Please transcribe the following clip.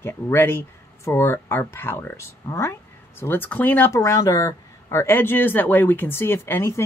Get ready for our powders. All right, so let's clean up around our edges. That way we can see if